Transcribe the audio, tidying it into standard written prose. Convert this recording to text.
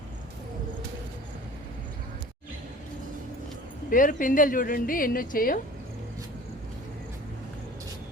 బీర పిందెలు చూడండి ఎన్ని వచ్చాయో.